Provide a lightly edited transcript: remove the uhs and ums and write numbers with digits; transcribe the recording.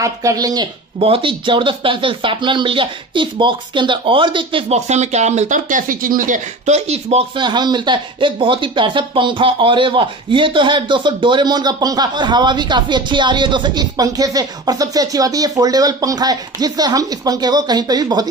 कर लेंगे। बहुत ही जबरदस्त पेंसिल शार्पनर मिल गया इस बॉक्स के अंदर। और देखते हैं इस बॉक्स में हमें क्या मिलता है और कैसी चीज मिलती है। तो इस बॉक्स में हमें मिलता है एक बहुत ही प्यारा सा पंखा। और वाह, ये तो है दोस्तों डोरेमोन का पंखा और हवा भी काफी अच्छी आ रही है दोस्तों इस पंखे से। और सबसे अच्छी बात है ये फोल्डेबल पंखा है, जिससे हम इस पंखे को कहीं पर भी बहुत